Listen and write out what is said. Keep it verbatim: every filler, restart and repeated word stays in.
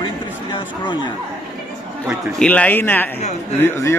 Πριν τρεις χιλιάδες χρόνια. Όχι τρεις. Οι λαοί είναι... Δύο, δύο.